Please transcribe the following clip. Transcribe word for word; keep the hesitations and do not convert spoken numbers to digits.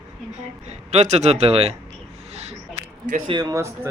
टोचत होतं होय. कशी मस्त.